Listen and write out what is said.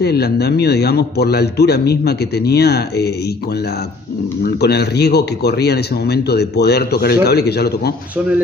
El andamio, digamos, por la altura misma que tenía y con el riesgo que corría en ese momento de poder tocar el cable, que ya lo tocó. Son